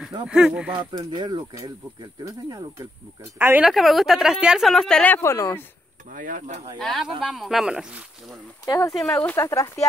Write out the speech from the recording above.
No, pero vos vas a aprender lo que él, porque él te va a enseñar lo que él. A mí lo que me gusta trastear son los teléfonos. Más allá está. Ah, pues vamos. Vámonos. Eso sí me gusta trastear.